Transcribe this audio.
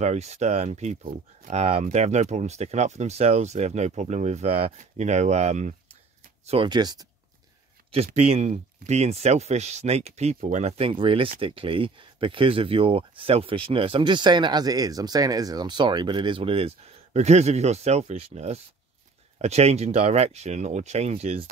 Very stern people. They have no problem sticking up for themselves. They have no problem with, sort of just being selfish snake people. And I think realistically, because of your selfishness, I'm just saying it as it is. I'm saying it as it is. I'm sorry, but it is what it is. Because of your selfishness, a change in direction or changes